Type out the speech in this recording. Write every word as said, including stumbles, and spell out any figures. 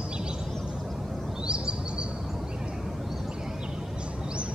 (no speech)